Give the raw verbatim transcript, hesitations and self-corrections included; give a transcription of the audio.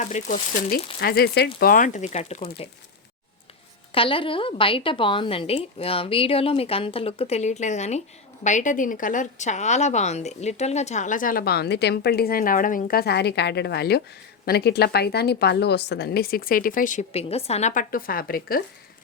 Fabric వస్తుంది. As I said, బాగుంటుంది కట్టుకుంటే. కలర్ బయట బాగుందండి. ఆ, వీడియోలో మీకు అంత లుక్ తెలియట్లేదు కానీ బయట దీని కలర్ చాలా బాగుంది. లిటరల్గా చాలా చాలా బాగుంది. టెంపుల్ డిజైన్ రావడం ఇంకా శారీకి యాడెడ్ వాల్యూ. మనకి ఇట్లా పైథానీ పల్లు వస్తుందండి. Six eighty five shipping. సనపట్టు fabric.